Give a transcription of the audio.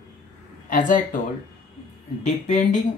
As I told, depending